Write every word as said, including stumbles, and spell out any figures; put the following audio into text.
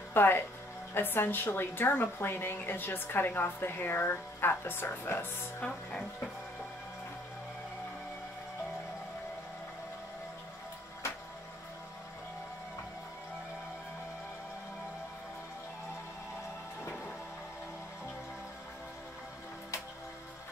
But essentially dermaplaning is just cutting off the hair at the surface. Okay.